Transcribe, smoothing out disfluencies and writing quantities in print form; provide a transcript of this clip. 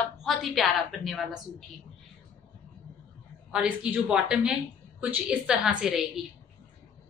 बहुत ही प्यारा बनने वाला सूट ये। और इसकी जो बॉटम है कुछ इस तरह से रहेगी।